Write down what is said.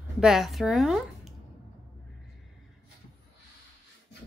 Bathroom.